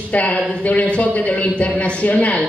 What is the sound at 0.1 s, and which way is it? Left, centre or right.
Speech, left.